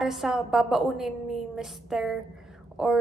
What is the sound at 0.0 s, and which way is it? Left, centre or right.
A woman's voice, centre.